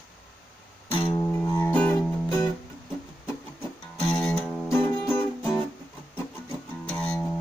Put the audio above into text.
(no speech)